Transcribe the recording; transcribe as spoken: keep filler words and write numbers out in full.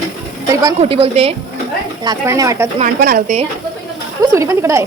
तरी पण खोटी बोलते, लाज पण नाही वाटत, मान पण हलवते. तू सुरी पण तिकडं आहे.